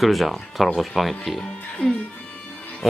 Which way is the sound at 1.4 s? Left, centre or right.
Centre.